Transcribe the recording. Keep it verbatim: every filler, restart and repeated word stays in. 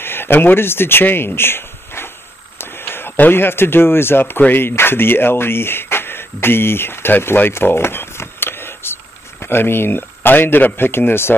And what is the change? All you have to do is upgrade to the L E D type light bulb. I mean, I ended up picking this up.